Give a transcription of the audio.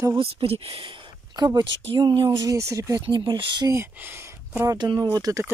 Да господи, кабачки у меня уже есть, ребят, небольшие. Правда, ну вот это.